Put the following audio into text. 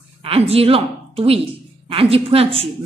عندي long طويل، عندي pointu.